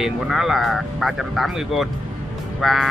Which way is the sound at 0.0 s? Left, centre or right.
Centre.